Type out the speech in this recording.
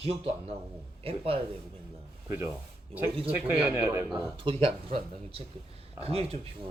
기억도 안 나고 앱 봐야 되고 맨날. 그죠. 어디서 돈이 안 들어왔나, 체크해내야 되고. 돈이 안 들어왔나 그 체크. 그게 좀 피곤.